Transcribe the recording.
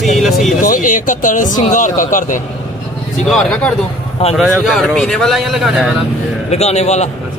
तो एक अतर सिंगार का कर दें। सिंगार का कर दूं? हाँ जी। सिंगार पीने वाला या लगाने वाला? लगाने वाला।